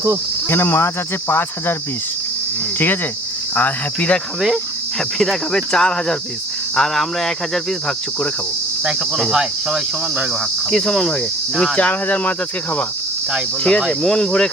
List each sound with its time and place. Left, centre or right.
0.4 s speech: left
2.7 s cricket: left
3.5 s speech: left
4.4 s cricket: centre
8.8 s cricket: centre
10.7 s cricket: centre
11.8 s speech: left
14.0 s cricket: centre